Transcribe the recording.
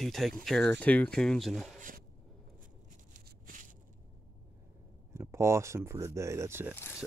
Two taken care of, two coons and a possum for the day. That's it. So.